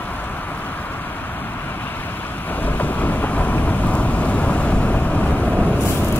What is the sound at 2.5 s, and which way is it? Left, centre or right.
Thunder, left.